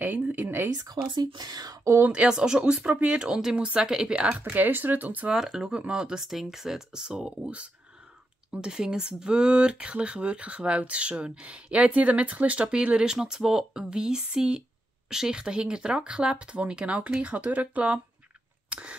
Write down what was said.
In eins quasi. Und ich habe es auch schon ausprobiert und ich muss sagen, ich bin echt begeistert. Und zwar, schaut mal, das Ding sieht so aus. Und ich finde es wirklich, wirklich weltschön. Ich habe jetzt hier, damit es ein bisschen stabiler ist, noch zwei weisse Schichten hinten dran geklebt, die ich genau gleich durchgelassen habe.